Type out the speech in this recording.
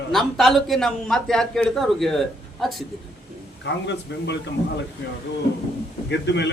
ನಮ್ಮ ತಾಲೂಕಿಗೆ ನಮ್ಮ ಮಾತು ಯಾರು ಕೇಳಿದ್ರೆ ಅವ್ರಿಗೆ ಹಾಕ್ಸಿದ್ದೀನಿ. ಕಾಂಗ್ರೆಸ್ ಬೆಂಬಲಿತ ಮಹಾಲಕ್ಷ್ಮಿ ಅವರು ಗೆದ್ದ ಮೇಲೆ.